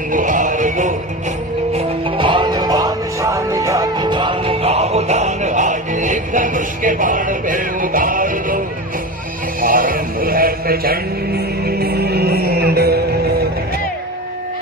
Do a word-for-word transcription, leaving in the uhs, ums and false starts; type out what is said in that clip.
उभार दो। आन बान शान या तो जान का हो दान, आज एक धनुष के बाण पे उतार दो। आरंभ है प्रचंड।